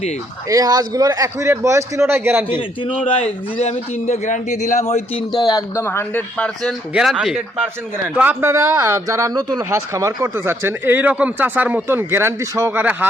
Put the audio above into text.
এই হাঁসগুলোর অ্যাকুরেট বয়স, তিনোটাই গ্যারান্টি। তিনোটাই দিলে আমি তিনটে গ্যারান্টি দিলাম, ওই তিনটা একদম 100% guarantee. 100% guarantee. তো আপনারা যারা নতুন হাঁস খামার করতে চাচ্ছেন, এই রকম চাচার মতন গ্যারান্টি সহকারে হাঁস।